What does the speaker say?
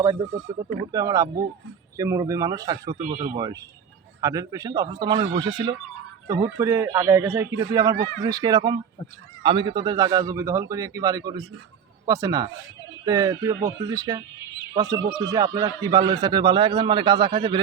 বাধ্য করতে করতে হুট করে আমার আব্বু, সে মুরব্বী মানুষ, 60-70 বছর বয়স, হার্টের পেশেন্ট, অসুস্থ মানুষ বসেছিল। তো হুট করে আগায় গেছে, কি রে তুই আমার বকতেছিস কি এরকম? আমি কি তোদের জায়গা জমি দখল করিয়ে কি বাড়ি করেছি? কষে না। তে তুই বকতেছিস কে? কষে বকতেছি আপনারা কি ভালো সেটের ভালো একজন মানে গাঁজা খাইছে।